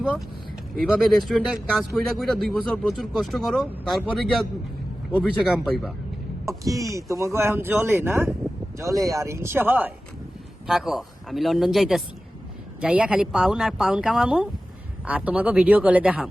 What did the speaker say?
এইভাবে রেস্টুরেন্টে কাজ কইরা কইরা 2 বছর প্রচুর কষ্ট করো, তারপরে গিয়া অফিসে কাম পাইবা। কি তোমাকে এখন জলে না জলে আর হিংসা হয়? থাকো, আমি লন্ডন যাইতাছি, যাইয়া খালি পাউন আর পাউন কামামু আর তোমাকে ভিডিও কলে দেখাম।